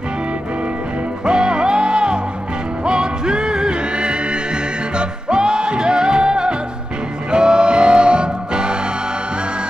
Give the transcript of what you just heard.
Call on Jesus. Oh, yes.